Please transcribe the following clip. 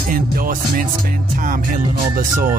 Endorsement, spend time healing all the sores.